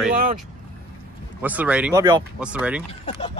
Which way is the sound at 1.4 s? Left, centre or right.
Centre.